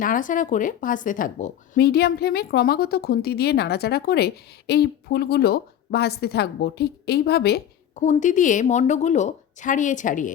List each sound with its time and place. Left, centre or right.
0.0 s speech: left
8.0 s speech: left